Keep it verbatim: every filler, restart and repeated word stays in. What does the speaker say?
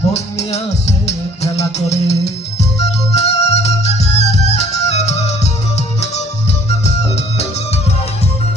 মন নিয়ে আসে খেলা করে।